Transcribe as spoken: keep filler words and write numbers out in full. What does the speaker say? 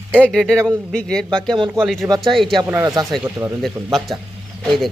এ গ্রেডের এবং B grade বা কেমন কোয়ালিটির বাচ্চা, এটি আপনারা যাচাই করতে পারবেন। দেখুন বাচ্চা, এই দেখুন।